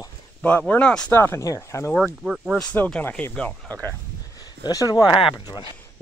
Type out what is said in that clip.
But we're not stopping here. I mean, we're still gonna keep going, okay? This is what happens when.